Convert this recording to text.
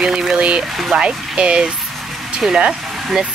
Really, really like is tuna. And this